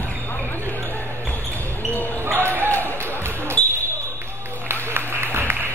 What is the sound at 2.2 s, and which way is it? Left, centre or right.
Basketball bounce, right.